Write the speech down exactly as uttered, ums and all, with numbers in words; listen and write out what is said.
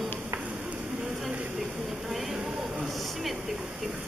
よんさんじってこの楕円を締めていく。